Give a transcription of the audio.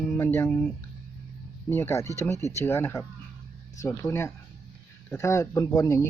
มันยัง มีโอกาสที่จะไม่ติดเชื้อนะครับ ส่วนพวกเนี้ย แต่ถ้าบนๆอย่างนี้